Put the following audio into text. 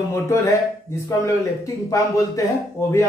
Motor है जिसको हम लोग लिफ्टिंग पंप बोलते हैं वो भी।